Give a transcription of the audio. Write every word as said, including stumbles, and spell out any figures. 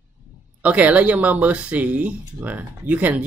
Okay ឥឡូវយើងមកមើល C បាទ You can.